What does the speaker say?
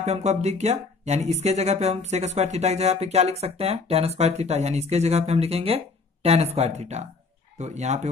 पे हमको अब दिख गया, यानी इसके जगह पे हम sec square theta की जगह पे क्या लिख सकते हैं, tan square theta, यानी इसके जगह पे हम लिखेंगे tan square theta. तो यहाँ पे।